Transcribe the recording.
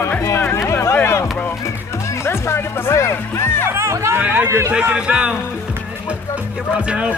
Next time get the layup, bro. Next time get the layup. Yeah, Edgar taking it down. About to help.